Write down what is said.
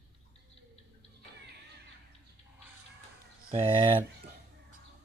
8